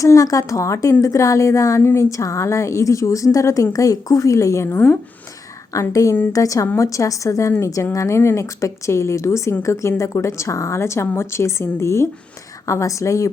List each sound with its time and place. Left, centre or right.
0.0 s a woman's voice: left
5.9 s a woman's voice: left